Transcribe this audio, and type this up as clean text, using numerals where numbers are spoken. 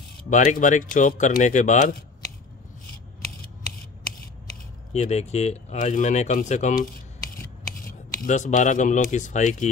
बारीक बारीक चॉप करने के बाद ये देखिए, आज मैंने कम से कम 10-12 गमलों की सफाई की।